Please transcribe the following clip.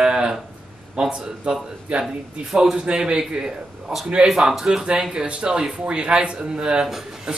Want die foto's neem ik, als ik er nu even aan terugdenk, stel je voor je rijdt een